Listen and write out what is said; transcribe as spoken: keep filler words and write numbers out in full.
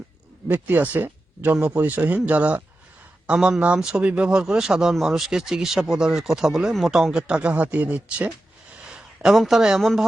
ব্যক্তি আছে জন্ম পরিচয়হীন, যারা আমার নাম ছবি ব্যবহার করে সাধারণ মানুষকে চিকিৎসা প্রদানের কথা বলে মোটা অঙ্কের টাকা হাতিয়ে নিচ্ছে এবং তারা এমনভাবে।